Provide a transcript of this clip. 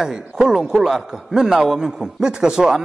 Kullun kul arka minaa wa minkum, mid kastoo.